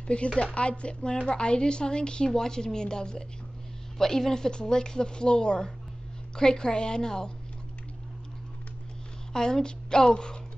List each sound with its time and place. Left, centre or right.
0.0 s a woman's voice: left
9.3 s a woman's voice: centre